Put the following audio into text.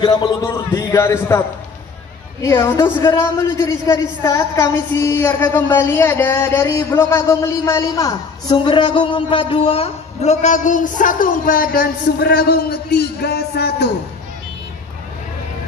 Segera meluncur di garis start. Iya, untuk segera meluncur di garis start, kami siarkan kembali ada dari Blok Agung 55, Sumber Agung 42, Blok Agung 14, dan Sumber Agung 31.